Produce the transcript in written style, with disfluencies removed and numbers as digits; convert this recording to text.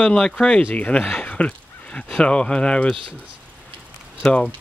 Like crazy, and so.